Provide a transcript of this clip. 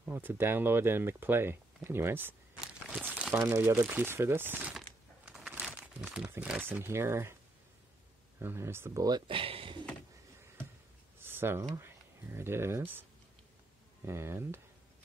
Oh, it's a download and McPlay. Anyways, let's find the other piece for this. There's nothing else in here. And there's the bullet. So, here it is. And